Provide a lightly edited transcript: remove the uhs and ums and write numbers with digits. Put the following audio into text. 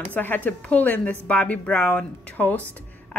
So I had to pull in this Bobbi Brown Toast.